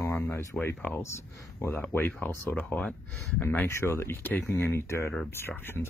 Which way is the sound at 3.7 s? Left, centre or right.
Left.